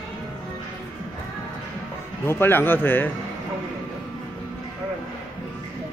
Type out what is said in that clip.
너무 빨리 안 가도 돼.